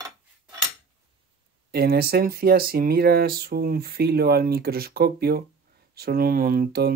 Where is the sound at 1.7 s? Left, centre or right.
Right.